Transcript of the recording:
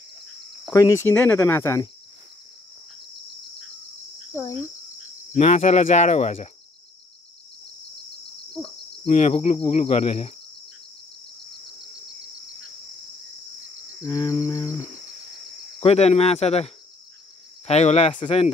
खोइ निस्किँदैन त माछा। अनि माछालाई जाडो भएछ, यहाँ पुग्लुक पुग्लुक गर्दैछ। खोइ त अनि माछा त खायो होला जस्तो छ नि।